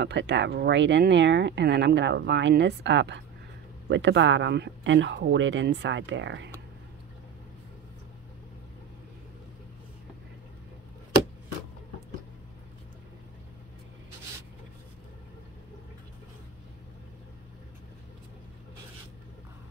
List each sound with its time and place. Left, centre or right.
0.0 s speech: right